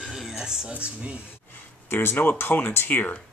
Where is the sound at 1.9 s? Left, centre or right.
Left.